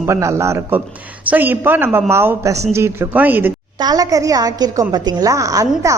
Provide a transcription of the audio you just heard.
ரொம்ப நல்லாயிருக்கும். ஸோ இப்போ நம்ம மாவு பிசைஞ்சிக்கிட்டு இருக்கோம். இது தலைக்கறி ஆக்கியிருக்கோம் பார்த்தீங்களா, அந்த